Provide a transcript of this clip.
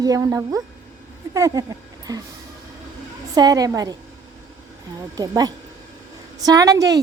ఏం నవ్వు. సరే మరి, ఓకే బాయ్. స్నానం చేయి.